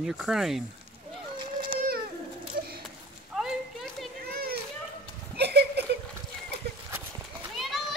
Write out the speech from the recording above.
You're crying. Are you taking a video?